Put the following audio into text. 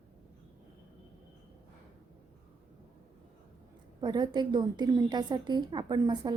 परत एक 2-3 मिनटासाठी आपण मसाला.